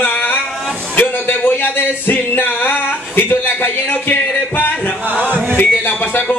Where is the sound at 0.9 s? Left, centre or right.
Left.